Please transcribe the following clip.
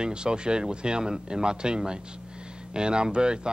Associated with him and my teammates. And I'm very thankful.